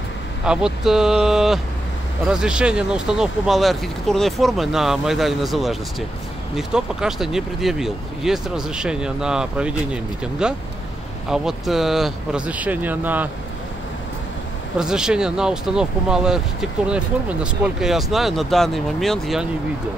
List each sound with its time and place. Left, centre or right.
0.5 s speech: centre
14.8 s speech: centre